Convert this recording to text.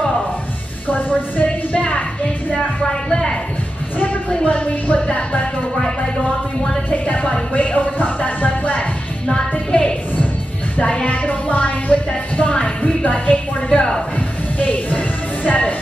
Because we're sitting back into that right leg. Typically when we put that left or right leg on, we want to take that body weight over top that left leg. Not the case. Diagonal line with that spine. We've got 8 more to go. 8, 7,